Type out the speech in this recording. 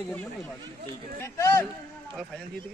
Final Jeet.